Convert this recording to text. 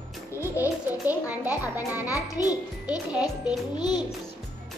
He is sitting under a banana tree. It has big leaves.